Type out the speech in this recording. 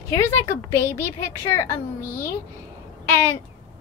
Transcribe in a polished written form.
Here's like a baby picture of me, and